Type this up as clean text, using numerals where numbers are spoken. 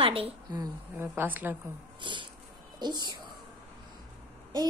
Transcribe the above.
পারে। এবার 5 লেখো। এই।